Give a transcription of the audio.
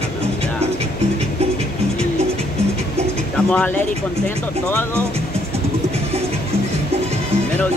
La Navidad. Y estamos alegres y contentos todos. Primero.